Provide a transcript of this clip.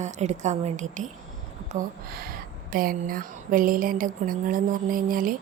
എടുക്കാൻ വേണ്ടിയിട്ട്. അപ്പോൾ പിന്നെ വെള്ളിയിലേന്റെ ഗുണങ്ങളെന്ന് പറഞ്ഞു കഴിഞ്ഞാൽ.